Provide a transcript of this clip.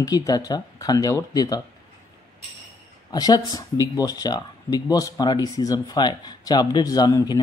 अंकिताच्या खांद्यावर देतात. अशाच बिग बॉसच्या big boss Marathi season 5च्या update जाणून घेण्या.